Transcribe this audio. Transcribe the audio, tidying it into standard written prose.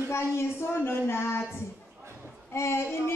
Nkanyiso noNathi.